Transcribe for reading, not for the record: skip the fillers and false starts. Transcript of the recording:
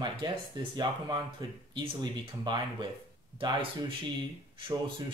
Might guess this Yakuman could easily be combined with dai sushi, sho sushi,